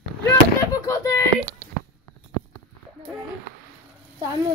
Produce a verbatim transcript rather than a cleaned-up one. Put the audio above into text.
Your difficulty! So I'm.